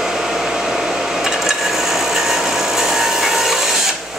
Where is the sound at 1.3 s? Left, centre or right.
Centre.